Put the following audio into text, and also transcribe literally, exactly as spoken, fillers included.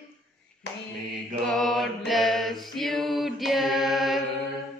May God bless you, dear.